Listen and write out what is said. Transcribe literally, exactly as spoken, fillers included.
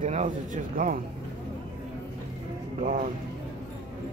Else is just gone. Gone.